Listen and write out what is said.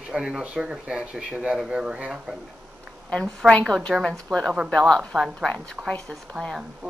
Under no circumstances should that have ever happened. And Franco-German split over bailout fund threatens crisis plan.